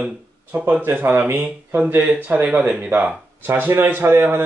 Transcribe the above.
첫 번째 사람이 현재 차례가 됩니다. 자신의 차례 하는